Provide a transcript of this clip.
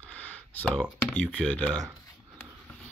So you could